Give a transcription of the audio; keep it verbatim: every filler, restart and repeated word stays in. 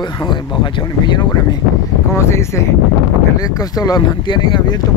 Bojachones, you know what I mean. ¿Cómo se dice? Porque el liquor store lo mantienen abierto.